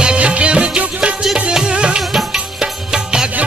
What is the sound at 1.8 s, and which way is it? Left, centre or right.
Music, right.